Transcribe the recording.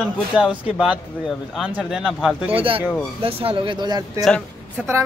पूछा उसकी बात आंसर देना फालतू की क्यों? 10 साल हो गए, 2013 17।